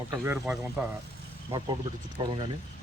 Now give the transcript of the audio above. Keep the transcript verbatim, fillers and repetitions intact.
మొక్క వేరు భాగం అంతా బాగా కోకబెట్టి చుట్టుకోవడం కానీ.